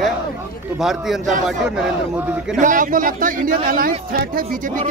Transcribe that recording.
तो भारतीय जनता पार्टी और नरेंद्र मोदी जी के नाम। क्या आपको लगता है Indian alliance threat है बीजेपी?